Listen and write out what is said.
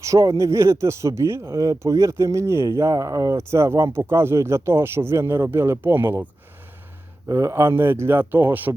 Якщо не вірите собі, повірте мені, я це вам показую для того, щоб ви не робили помилок, а не для того, щоб.